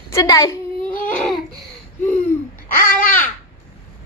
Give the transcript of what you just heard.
Xin đây.